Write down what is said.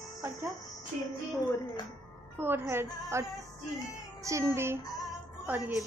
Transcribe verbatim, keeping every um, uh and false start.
और क्या forehead, forehead और चिन भी, और ये।